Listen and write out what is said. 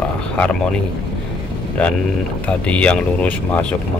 Harmoni. Dan tadi yang lurus masuk.